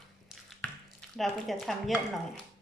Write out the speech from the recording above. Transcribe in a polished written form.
เราก็จะทำเยอะหน่อย